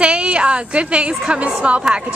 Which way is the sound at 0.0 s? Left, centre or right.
Centre.